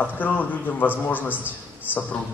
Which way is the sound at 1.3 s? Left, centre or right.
Right.